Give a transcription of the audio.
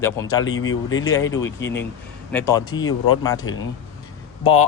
เดี๋ยวผมจะรีวิวเรื่อยๆให้ดูอีกทีนึงในตอนที่รถมาถึง เบาะ